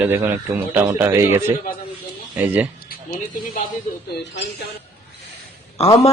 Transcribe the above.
দেখুন একটু মোটা মোটা হয়ে গেছে, এই যে। আমার।